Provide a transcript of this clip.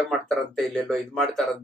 ಮಾಡ್ತಾರಂತೆ, ಇಲ್ಲೆಲ್ಲೋ ಇದ್ ಮಾಡ್ತಾರಂತೆ.